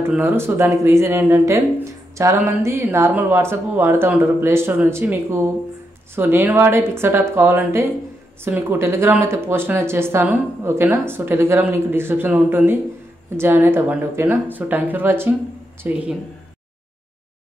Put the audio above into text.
అంటున్నారు. సో దానికి రీజన్ ఏంటంటే చాలామంది నార్మల్ వాట్సాప్ వాడుతూ ఉంటారు ప్లే స్టోర్ నుంచి మీకు. సో నేను వాడే పిక్సార్ట్ యాప్ కావాలంటే సో మీకు టెలిగ్రామ్ అయితే పోస్ట్ అనేది చేస్తాను, ఓకేనా. So Telegram link డిస్క్రిప్షన్లో ఉంటుంది, జాయిన్ అయితే అవ్వండి, ఓకేనా. So thank you for watching. జై హింద్.